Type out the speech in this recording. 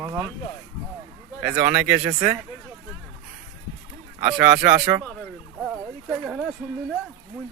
এই যে অনেকে এসেছে, আসো আসো আসো।